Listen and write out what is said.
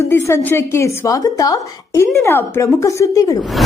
ಸುದ್ದಿ ಸಂಚಯಕ್ಕೆ ಸ್ವಾಗತ. ಇಂದಿನ ಪ್ರಮುಖ ಸುದ್ದಿಗಳು.